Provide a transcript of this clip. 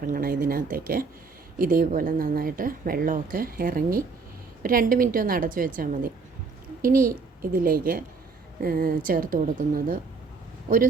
ഇറങ്ങണം ഇതിനകത്തേക്ക്. ഇതേപോലെ നന്നായിട്ട് വെള്ളമൊക്കെ ഇറങ്ങി ഒരു 2 മിനിറ്റ് ഒന്ന് അടച്ചു വെച്ചാൽ മതി. ഇനി ഇതിലേക്ക് ചേർത്ത് കൊടുക്കുന്നത് ഒരു